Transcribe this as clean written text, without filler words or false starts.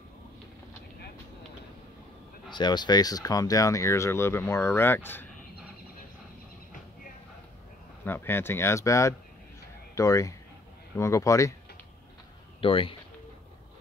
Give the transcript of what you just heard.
See how his face has calmed down, the ears are a little bit more erect. Not panting as bad. Dory, you want to go potty? Dory.